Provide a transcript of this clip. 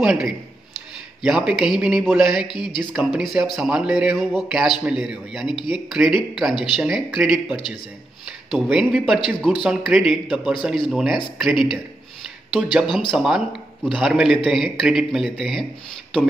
200। यहाँ पे कहीं भी नहीं बोला है कि जिस कंपनी से आप सामान ले रहे हो वो कैश में ले रहे हो, यानी कि ये क्रेडिट ट्रांजैक्शन है, क्रेडिट परचेज है। तो when we purchase goods on credit the person is known as creditor. तो जब हम सामान उधार में लेते हैं, क्रेडिट में लेते हैं, तो।